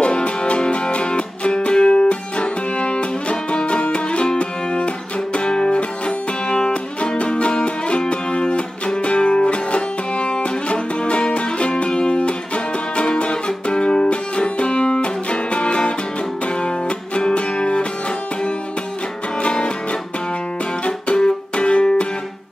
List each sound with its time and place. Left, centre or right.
0.0 s music: left
19.4 s music: left